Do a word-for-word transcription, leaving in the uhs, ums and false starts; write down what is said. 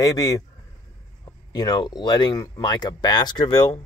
Maybe, you know, letting Micah Baskerville